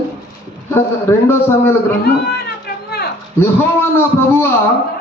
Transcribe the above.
రెండో సమూయేలు గ్రంథం. యెహోవా నా ప్రభువా.